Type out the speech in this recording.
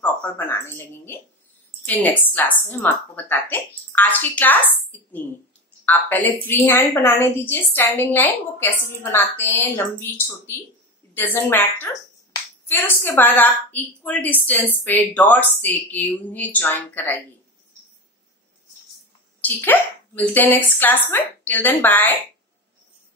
Proper बनाने लगेंगे। फिर नेक्स्ट क्लास में हम आपको बताते हैं। आज की क्लास इतनी ही। आप पहले फ्री हैंड बनाने दीजिए स्टैंडिंग लाइन, वो कैसे भी बनाते हैं, लंबी छोटी, it doesn't matter. फिर उसके बाद आप इक्वल डिस्टेंस पे डॉट्स दे के उन्हें ज्वाइन कराइए। ठीक है, मिलते हैं नेक्स्ट क्लास में। Till then bye.